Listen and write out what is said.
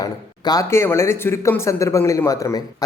കാക്കയെ വളരെ ചുരുക്കം സന്ദർഭങ്ങളിൽ മാത്രമേ.